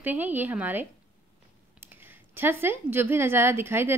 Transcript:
हैं ये हमारे छत से जो भी नज़ारा दिखाई दे।